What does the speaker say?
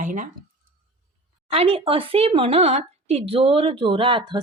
आहे ना? आणि असे म्हणत ती जोर जोरात.